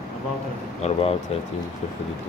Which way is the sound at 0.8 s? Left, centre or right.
Left.